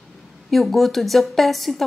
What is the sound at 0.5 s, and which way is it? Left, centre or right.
A woman's voice, centre.